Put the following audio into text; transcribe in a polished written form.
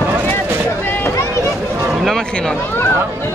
אני לא מכין עוד.